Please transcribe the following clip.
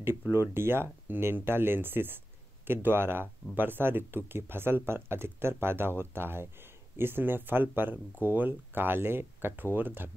डिप्लोडिया नेटालेंसिस के द्वारा वर्षा ऋतु की फसल पर अधिकतर पैदा होता है। इसमें फल पर गोल काले कठोर धब्बे।